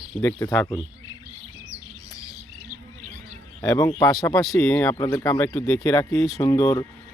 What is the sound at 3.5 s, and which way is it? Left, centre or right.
Speech, centre.